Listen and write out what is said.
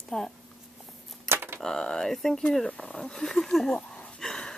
That. I think you did it wrong. What?